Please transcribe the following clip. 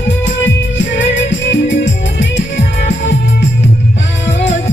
ईश्वर की स्तुति गाओ। आओ।